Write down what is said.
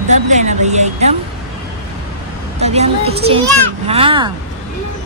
दब गए ना भैया एकदम, तभी हम एक्सचेंज। हाँ।